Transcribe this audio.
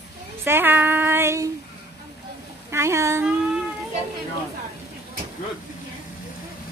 Say hi. Hi Hân. Good.